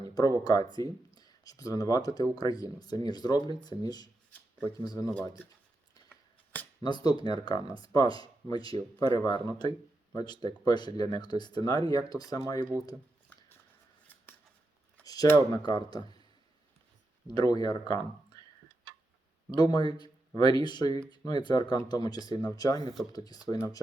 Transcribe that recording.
Провокації, щоб звинуватити Україну. Самі ж зроблять, самі ж потім звинуватять. Наступний аркан у нас Паж мечів перевернутий. Бачите, як пише для них той сценарій, як то все має бути. Ще одна карта. Другий аркан. Думають, вирішують. Ну і це аркан в тому числі навчання, тобто ті свої навчання.